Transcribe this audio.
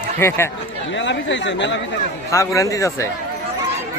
মেলা বিচাইছে, মেলা বিচাইছে। ফাগুরান দিতেছে।